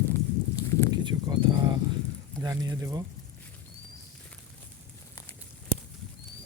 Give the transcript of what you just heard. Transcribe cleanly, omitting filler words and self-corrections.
কিছু কথা জানিয়ে দেব।